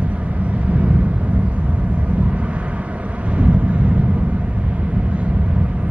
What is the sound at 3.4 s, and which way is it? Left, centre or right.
Wind noise, right.